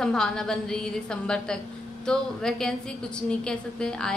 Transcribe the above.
संभावना बन रही है दिसंबर तक। तो वैकेंसी कुछ नहीं कह सकते।